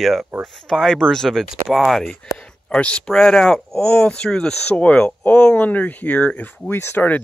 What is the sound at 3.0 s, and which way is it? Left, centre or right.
Speech, centre.